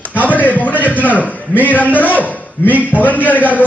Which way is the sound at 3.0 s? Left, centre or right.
Left.